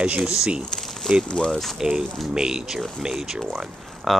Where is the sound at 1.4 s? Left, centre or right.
Centre.